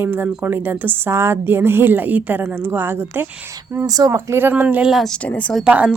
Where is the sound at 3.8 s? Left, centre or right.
Right.